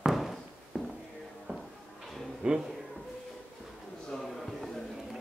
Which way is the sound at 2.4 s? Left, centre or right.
Right.